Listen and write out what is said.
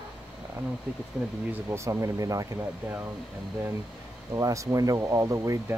I don't think it's going to be usable, so I'm going to be knocking that down. And then the last window all the way down.